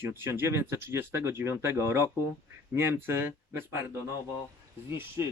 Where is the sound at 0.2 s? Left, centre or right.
Right.